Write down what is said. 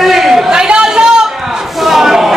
Dai, Lollo!